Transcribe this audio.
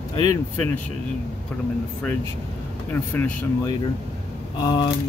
I didn't finish it. I didn't put them in the fridge. I'm gonna finish them later.